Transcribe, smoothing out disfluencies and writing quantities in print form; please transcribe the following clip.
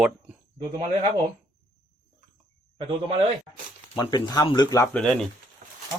ด โดดลงมาเลยครับผม กระโดดลงมาเลย มันเป็นถ้ำลึกลับเลยได้นี่